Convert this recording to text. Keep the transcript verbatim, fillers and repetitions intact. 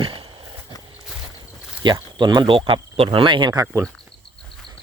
อย่าต้นมันดกครับต้นข้างในแห้งคักปุ่น